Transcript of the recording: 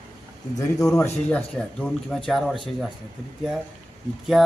जरी 2 वर्षाची असल्या, 2 किंवा 4 वर्षाच्या असल्या तरी त्या इतक्या.